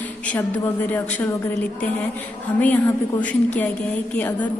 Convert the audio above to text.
शब्द वगैरह, अक्षर वगैरह लिखते हैं। हमें यहाँ पे क्वेश्चन किया गया है कि अगर।